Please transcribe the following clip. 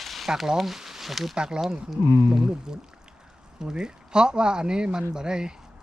ปากล้องก็คือปากล้องก็คือลงหลุมบน ตรงนี้ เพราะว่าอันนี้มันบ่ได้